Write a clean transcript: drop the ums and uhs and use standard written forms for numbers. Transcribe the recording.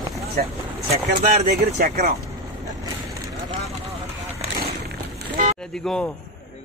చక్రధారి దగ్గర చక్రం. అదిగో.